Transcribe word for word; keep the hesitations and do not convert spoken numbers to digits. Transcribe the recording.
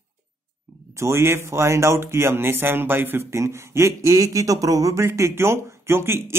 जो ये find out किया हमने seven by fifteen, ये ए की तो प्रोबेबिलिटी, क्यों? क्योंकि।